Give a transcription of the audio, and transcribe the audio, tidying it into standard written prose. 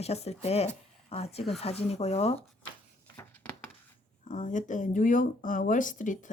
가셨을 때 찍은 사진이고요. 뉴욕 월스트리트.